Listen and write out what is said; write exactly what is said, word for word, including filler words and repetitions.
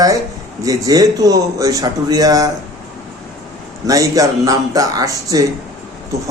যে যেহেতু ওই সাটুরিয়া নায়িকার নামটা আসছে।